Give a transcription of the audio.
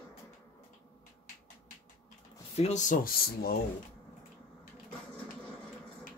It feels so slow.